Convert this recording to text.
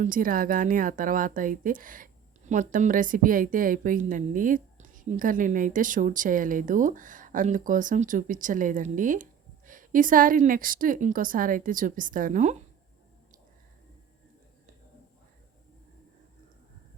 నుంచి రాగానే ఆ తర్వాత అయితే మొత్తం రెసిపీ అయితే అయిపోయిందండి. ఇంకా నేనైతే షూట్ చేయలేదు, అందుకోసం చూపించలేదండి. ఈసారి నెక్స్ట్ ఇంకోసారి అయితే చూపిస్తాను.